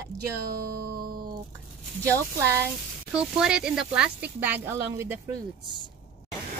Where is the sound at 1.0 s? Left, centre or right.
Right.